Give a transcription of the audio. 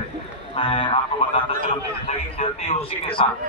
मैं आपको बताता चलूं कि जिंदगी खेलती है उसी के साथ।